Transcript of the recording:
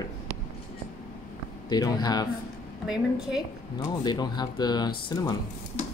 They don't have lemon cake? No, they don't have the cinnamon.